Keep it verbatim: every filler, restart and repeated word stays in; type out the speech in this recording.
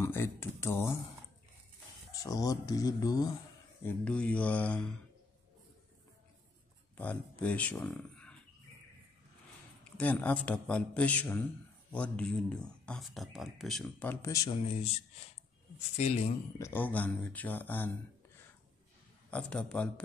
Head to toe. So what do you do? You do your palpation. Then after palpation, what do you do? After palpation, palpation is feeling the organ with your hand. After palpation,